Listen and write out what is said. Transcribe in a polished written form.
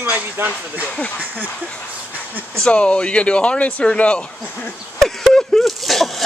Might be done for the day. So, you gonna do a harness or no?